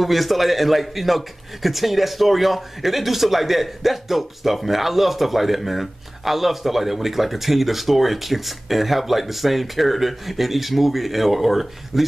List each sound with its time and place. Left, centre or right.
0.0 s a man's voice: centre